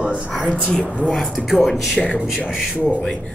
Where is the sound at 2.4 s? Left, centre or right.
Centre.